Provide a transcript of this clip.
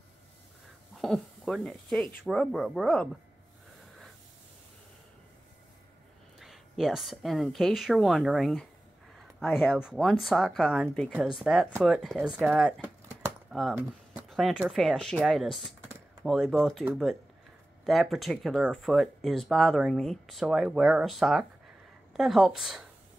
Oh, goodness sakes, rub, rub, rub. Yes, and in case you're wondering, I have one sock on because that foot has got plantar fasciitis. Well, they both do, but that particular foot is bothering me, so I wear a sock that helps.